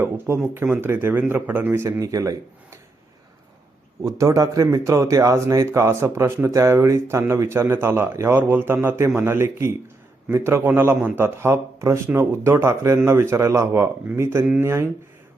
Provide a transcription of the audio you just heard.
उपमुख्यमंत्री देवेंद्र फडणवीस यांनी केलंय. उद्धव ठाकरे मित्र होते, आज नाहीत का, असा प्रश्न त्यावेळी त्यांना विचारण्यात आला. यावर बोलताना ते म्हणाले की, मित्र कोणाला म्हणतात हा प्रश्न उद्धव ठाकरे यांना विचारायला हवा. मी त्यांनी.